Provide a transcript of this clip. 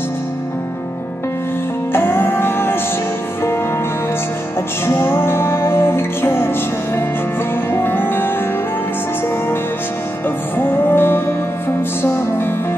As she falls, I try to catch her for one last touch of warmth from summer.